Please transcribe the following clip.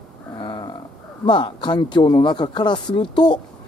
まあ環境の中からすると。